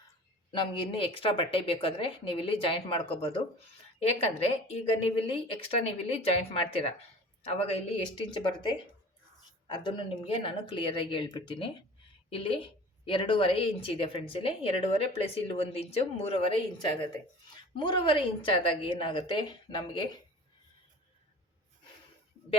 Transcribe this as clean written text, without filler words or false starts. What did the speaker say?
ನಮ್ಗೆ ಇನ್ನೂ ಎಕ್ಸ್ಟ್ರಾ ಬಟ್ಟೆ ಬೇಕಂದರೆ ನೀವಿಲ್ಲಿ ಜಾಯಿಂಟ್ ಮಾಡ್ಕೋಬೋದು. ಏಕೆಂದರೆ ಈಗ ನೀವಿಲ್ಲಿ ಎಕ್ಸ್ಟ್ರಾ ನೀವಿಲ್ಲಿ ಜಾಯಿಂಟ್ ಮಾಡ್ತೀರಾ, ಆವಾಗ ಇಲ್ಲಿ ಎಷ್ಟು ಇಂಚು ಬರುತ್ತೆ ಅದನ್ನು ನಿಮಗೆ ನಾನು ಕ್ಲಿಯರಾಗಿ ಹೇಳ್ಬಿಡ್ತೀನಿ. ಇಲ್ಲಿ 2.5 ಇಂಚಿದೆ ಫ್ರೆಂಡ್ಸ್. ಇಲ್ಲಿ 2.5 ಪ್ಲಸ್ ಇಲ್ಲಿ 1 ಇಂಚು 3.5 ಇಂಚಾಗುತ್ತೆ. 3.5 ಇಂಚಾದಾಗ ಏನಾಗುತ್ತೆ ನಮಗೆ?